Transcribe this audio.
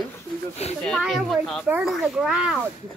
The fireworks burn to the ground.